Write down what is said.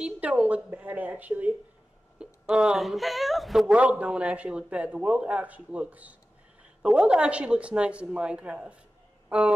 Sheep don't look bad, actually. The world don't actually look bad. The world actually looks nice in Minecraft.